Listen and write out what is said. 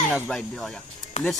Byte দেওয়া যাক। Let's.